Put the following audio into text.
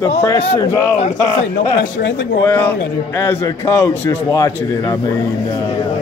The pressure's on. I say no pressure. I think we're all counting on you. As a coach, just watching it, I mean,